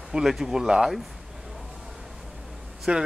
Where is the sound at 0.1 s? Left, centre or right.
Centre.